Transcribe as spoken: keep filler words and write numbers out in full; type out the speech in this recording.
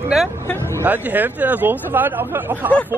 Ne? Also die Hälfte der Soße war halt auf, auf der